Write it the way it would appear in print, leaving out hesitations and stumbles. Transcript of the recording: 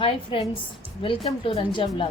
Hi friends, welcome to Ranja vlog.